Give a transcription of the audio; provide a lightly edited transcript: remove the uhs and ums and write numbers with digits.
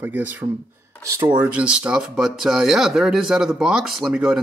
I guess from storage and stuff. But yeah, there it is out of the box. Let me go ahead and